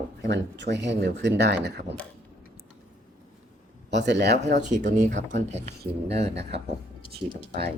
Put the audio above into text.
ให้มันช่วยแห้งเร็วขึ้นได้นะครับผม พอเสร็จแล้วให้เราฉีดตัวนี้ครับ Contact Cleaner นะครับผมฉีดลงไป